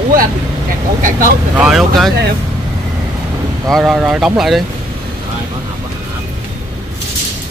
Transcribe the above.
Anh, càng cũ càng tốt. Rồi ok. Rồi đóng lại đi. Rồi.